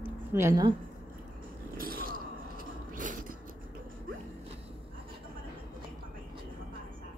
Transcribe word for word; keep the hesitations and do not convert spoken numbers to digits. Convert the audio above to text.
Yan na.